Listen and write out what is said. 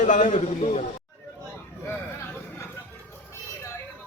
বাগান।